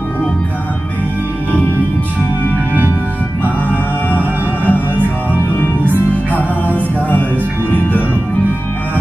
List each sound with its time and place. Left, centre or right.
4.1 s music: left
6.3 s music: left